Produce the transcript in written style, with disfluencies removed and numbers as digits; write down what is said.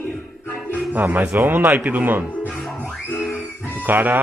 Ah, mas olha o naipe do mano. O cara.